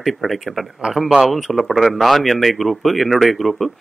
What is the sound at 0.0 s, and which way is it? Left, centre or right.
Speech, centre.